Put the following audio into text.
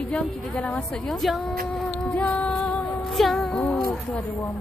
Jom kita jalan masuk, jom. Jom. Jom. Jom. Oh, tu ada.